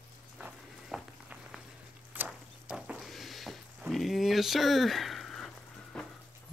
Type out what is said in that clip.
Yes, sir.